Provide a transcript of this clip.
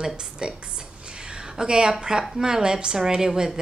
Lipsticks. Okay, I prepped my lips already with